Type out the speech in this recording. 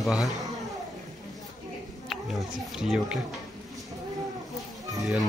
बाहर यहाँ से फ्री होके तो ये।